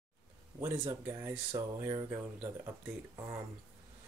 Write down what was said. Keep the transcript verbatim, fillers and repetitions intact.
What is up, guys? So here we go with another update. Um,